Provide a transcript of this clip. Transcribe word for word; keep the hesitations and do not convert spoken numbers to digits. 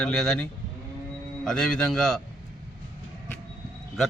లేదని, అదేవిధంగా గత.